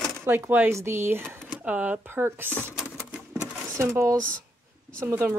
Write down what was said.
Likewise, the Perx symbols, some of them